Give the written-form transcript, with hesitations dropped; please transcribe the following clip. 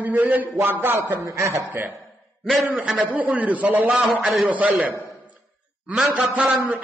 Xaaraantinimeeyey waa gaalka mucaahadkaa. Nebi Muxamed wuxuu yidhi sala allahu calayhi wasalam: man qatala.